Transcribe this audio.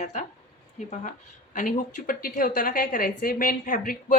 आता. हे पहा, आणि हुकची पट्टी ठेवताना काय करायचं आहे, मेन फॅब्रिकवर.